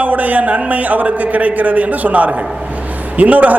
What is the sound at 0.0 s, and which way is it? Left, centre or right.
A man's voice, right.